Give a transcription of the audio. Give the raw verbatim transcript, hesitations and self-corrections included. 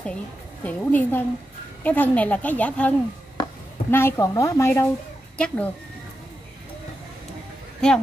Thị tiểu niên thân, cái thân này là cái giả thân, nay còn đó mai đâu chắc được. Thấy không?